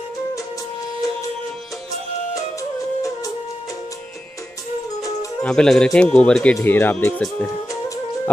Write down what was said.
यहाँ पे लग रखे हैं गोबर के ढेर, आप देख सकते हैं।